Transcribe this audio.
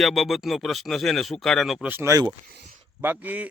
બાબતનો પ્રશ્ન છે ને સુકારાનો પ્રશ્ન આવ્યો. બાકી.